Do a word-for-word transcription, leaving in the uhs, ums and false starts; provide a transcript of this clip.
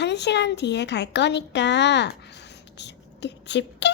한 시간 뒤에 갈 거니까 집게.